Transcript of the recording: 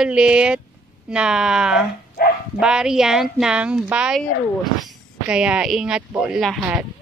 Ulit na variant ng virus. Kaya ingat po lahat.